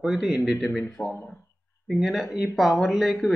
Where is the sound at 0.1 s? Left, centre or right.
Centre.